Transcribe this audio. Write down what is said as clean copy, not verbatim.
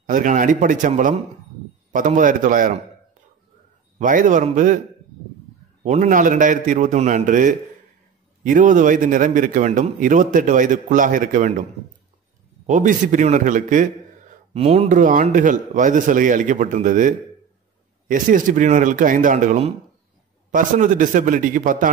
அதற்கான அடிப்படை சம்பளம் 19,900. வயது வரம்பு 1/4/2021 அன்று 20 வயது நிரம்பி இருக்க வேண்டும், 28 வயதுக்குள்ளாக இருக்க வேண்டும். ஓபிசி பிரிவினர்களுக்கு 3 ஆண்டுகள் வயது சலுகை அளிக்கப்பட்டிருந்தது. எஸ்சி எஸ்டி பிரிவினர்களுக்கு 5 ஆண்டுகளும், பர்சன் வித் டிசபிலிட்டிக்கு 10.